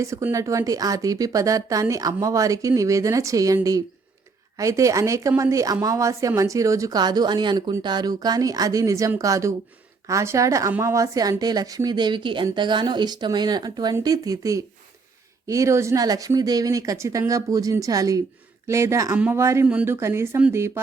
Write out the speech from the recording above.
చేసుకున్నటువంటి ఆ తీపి పదార్థాన్ని అమ్మవారికి నివేదన చేయండి. అయితే అనేక మంది అమావాస్య మంచి రోజు కాదు అని అనుకుంటారు, కానీ అది నిజం కాదు. ఆషాఢ అమావాస్య అంటే లక్ష్మీదేవికి ఎంతగానో ఇష్టమైనటువంటి తిథి. ఈ రోజున లక్ష్మీదేవిని ఖచ్చితంగా పూజించాలి, లేదా అమ్మవారి ముందు కనీసం దీప.